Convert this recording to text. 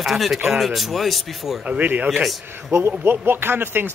I've done it only twice before. Oh, really? Okay. Yes. Well, what kind of things